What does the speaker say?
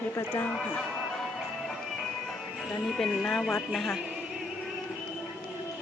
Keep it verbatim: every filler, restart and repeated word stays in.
ทพเจ้าค่ะ และนี่เป็นหน้าวัดนะคะ